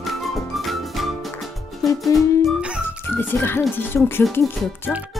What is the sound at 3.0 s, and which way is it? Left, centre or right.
Music, left.